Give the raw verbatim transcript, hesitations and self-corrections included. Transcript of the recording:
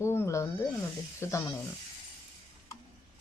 பூவுங்களை வந்து நம்ம இப்படி சுத்தம் பண்ணிடணும்.